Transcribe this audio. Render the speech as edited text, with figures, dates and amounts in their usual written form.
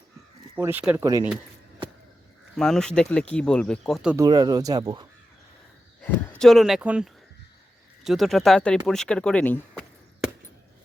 পরিষ্কার করে নিই। মানুষ দেখলে কি বলবে, কত দূর আরও যাব। চলুন এখন জুতোটা তাড়াতাড়ি পরিষ্কার করে নিই।